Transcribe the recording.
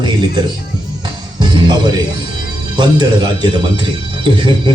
ಮನೆಯಲ್ಲಿದ್ದರು. ಅವರೇ ಪಂದಳ ರಾಜ್ಯದ ಮಂತ್ರಿ.